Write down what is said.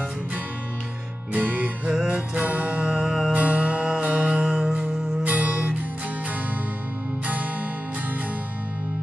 你和他。